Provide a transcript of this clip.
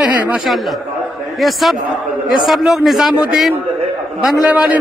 हैं माशाअल्लाह। ये सब लोग निजामुद्दीन बंगले वाली।